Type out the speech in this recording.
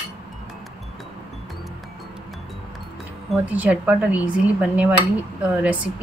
बहुत ही झटपट और इजीली बनने वाली रेसिपी।